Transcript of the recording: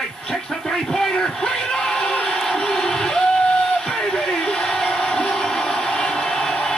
Takes the three-pointer. Ring it on! Oh, baby!